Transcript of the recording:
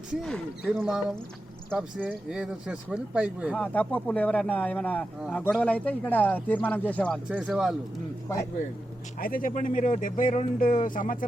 తీర్మానం తప్పితే ఏదో చేసుకొని పైకి పోయేది. తప్పులు ఎవరైనా ఏమైనా గొడవలు అయితే ఇక్కడ తీర్మానం చేసేవాళ్ళు. చేసేవాళ్ళు పైకి పోయేది. అయితే చెప్పండి, మీరు 72 సంవత్సరాలు.